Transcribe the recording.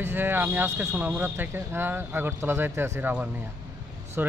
আমি আজকে সোনামুড়া থেকে আগরতলা যাইতে আছি রাবার নিয়ে।